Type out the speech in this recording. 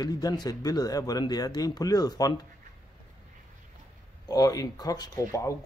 Lige danne sig et billede af, hvordan det er. Det er en poleret front og en koksgrå.